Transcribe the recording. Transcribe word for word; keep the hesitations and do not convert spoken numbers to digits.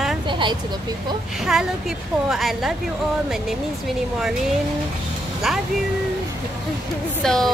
Say hi to the people. Hello people, I love you all. My name is Winnie Maureen. Love you. So.